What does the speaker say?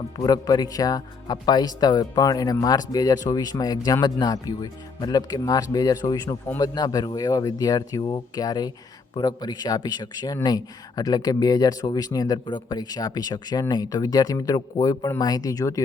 પૂરક પરીક્ષા આપવા ઈચ્છતા હોય પણ એને માર્ચ 2024માં એક્ઝામ જ ના આપી હોય, મતલબ કે માર્ચ 2024નું ફોર્મ જ ના ભર્યું હોય, એવા વિદ્યાર્થીઓ ક્યારેય પૂરક પરીક્ષા આપી શકશે નહીં, એટલે કે 2024ની અંદર પૂરક પરીક્ષા આપી શકશે નહીં. તો વિદ્યાર્થી મિત્રો, કોઈ પણ માહિતી જોતી